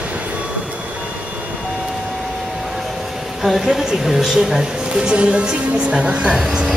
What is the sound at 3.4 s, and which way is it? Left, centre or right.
A woman's voice, centre.